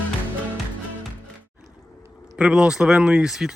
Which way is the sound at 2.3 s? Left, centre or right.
Centre.